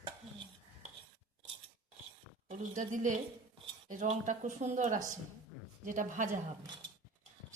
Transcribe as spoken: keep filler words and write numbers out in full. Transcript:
হলুদটা দিলে রঙটা খুব সুন্দর আসে, যেটা ভাজা হবে।